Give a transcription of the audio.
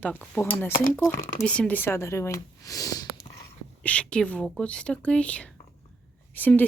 Так, поганесенько, 80 гривень. Шківок ось такий.